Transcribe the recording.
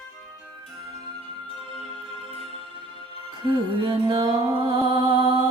그의.